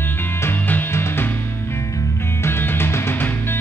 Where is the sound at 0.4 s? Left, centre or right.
Left.